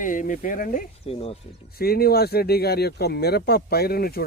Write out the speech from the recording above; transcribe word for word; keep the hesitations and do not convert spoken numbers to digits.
మీ పేరండి? శ్రీనివాస్ రెడ్డి. శ్రీనివాస్ రెడ్డి గారి యొక్క మిరప పైరును చూడండి.